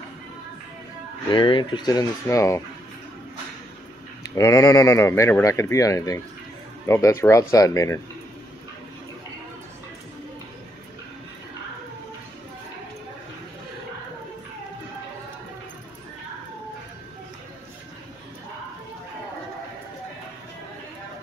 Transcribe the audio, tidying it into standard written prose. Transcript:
Very interested in the snow. No, no, no, no, no, no. Maynard, we're not going to be on anything. Nope, that's for outside, Maynard.